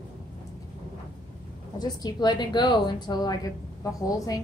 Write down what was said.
I just keep letting it go until I get the whole thing.